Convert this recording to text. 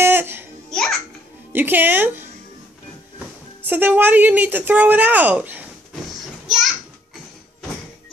It? Yeah. You can? So then why do you need to throw it out? Yeah.